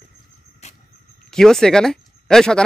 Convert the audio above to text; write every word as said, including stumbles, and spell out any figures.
কি হচ্ছে এখানে? এই শয়তান।